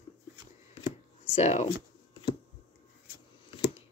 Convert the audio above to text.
So.